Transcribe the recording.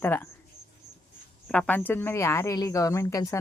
ಥರ ಪ್ರಪಂಚದ ಮೇಲೆ ಯಾರು ಹೇಳಿ ಗೌರ್ಮೆಂಟ್ ಕೆಲಸ.